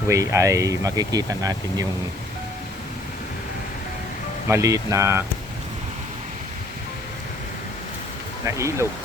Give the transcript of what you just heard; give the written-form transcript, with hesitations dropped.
Way ay makikita natin yung maliit na ilog.